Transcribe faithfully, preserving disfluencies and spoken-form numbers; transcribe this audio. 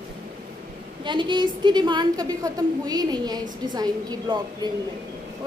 यानी कि इसकी डिमांड कभी ख़त्म हुई नहीं है इस डिज़ाइन की ब्लॉक प्रिंट में।